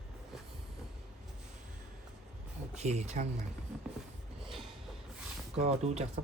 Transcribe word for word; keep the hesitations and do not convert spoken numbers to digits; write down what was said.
โอเคช่างมัน ก็ดูจากส